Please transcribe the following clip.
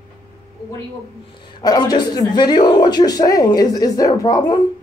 What do you? I'm just videoing what you're saying. Is there a problem?